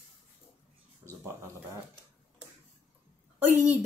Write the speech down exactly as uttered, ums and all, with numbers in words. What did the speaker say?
There's a button on the back. Oh, you need.